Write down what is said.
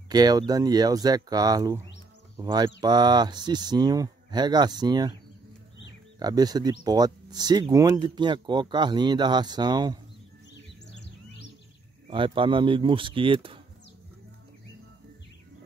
Kel, Daniel, Zé Carlos. Vai para Cicinho, Regacinha, Cabeça de Pote, segundo de Pinhacó, Carlinhos da Ração. Vai para meu amigo Mosquito.